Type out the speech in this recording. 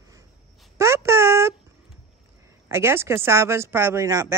Pup, pup. I guess cassava's probably not bad.